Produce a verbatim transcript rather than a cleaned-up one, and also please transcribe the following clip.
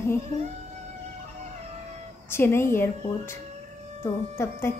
हैं चेन्नई एयरपोर्ट। तो तब तक।